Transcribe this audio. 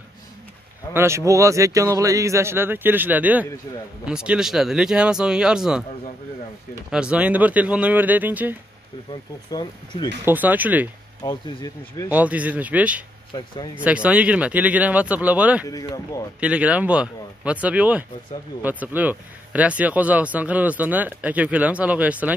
Mana shu bo'g'oz yakkona bilan egizakchilarda kelishiladi-ya. Kelishiladi. Bunisi kelishiladi, lekin hammasi olganga arzon. Arzon qilib beramiz, kelishiladi. Arzon. Endi bir telefon nomerini aytingchi. Telefon 93lik. 93lik. 675 675 80 20. 80 20. Telegram, WhatsApplar bor? Telegram bor. Telegram bor. WhatsApp yo'q? WhatsApp yo'q. WhatsApplar yo'q. Rossiya, Qozog'iston, Qirg'izistondan aka ukalarimiz aloqaga chiqsalar.